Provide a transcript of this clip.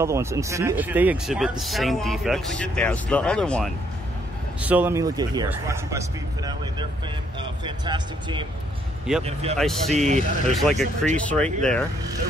Other ones and see if they exhibit the same defects as the other one. So let me look at here. Brought to you by Speed Finale and their fantastic team. Yep, I see there's like a crease right there.